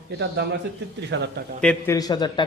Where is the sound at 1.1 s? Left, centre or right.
Right.